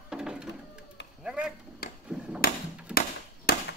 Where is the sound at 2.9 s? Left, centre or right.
Left.